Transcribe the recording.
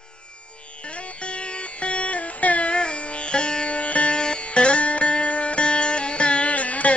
(no speech)